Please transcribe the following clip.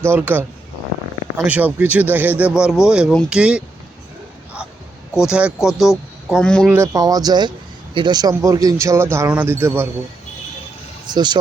দরকার, আমি সব কিছু দেখাইতে পারবো এবং কি কোথায় কত কম মূল্যে পাওয়া যায় এটা সম্পর্কে ইনশাল্লাহ ধারণা দিতে পারবো। সো।